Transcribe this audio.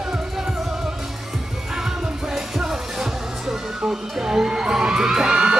I'm unbreakable. 모두가 우리를.